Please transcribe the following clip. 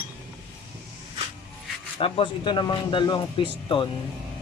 Tapos ito namang dalawang piston.